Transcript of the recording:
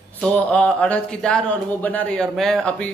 सो अड़द की दाल और वो बना रही है और मैं अभी।